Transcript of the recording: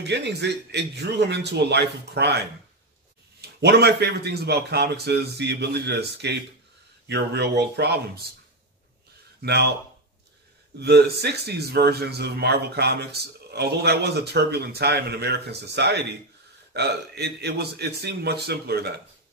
Beginnings, it drew him into a life of crime. One of my favorite things about comics is the ability to escape your real world problems. Now, the 60s versions of Marvel Comics, although that was a turbulent time in American society, it seemed much simpler then.